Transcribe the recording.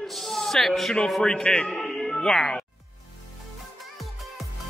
Exceptional free kick. Wow.